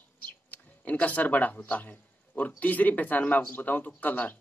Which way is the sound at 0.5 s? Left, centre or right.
Left.